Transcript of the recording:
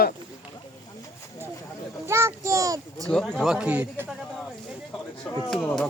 Rocket. Rocket. দেখছি বাবা।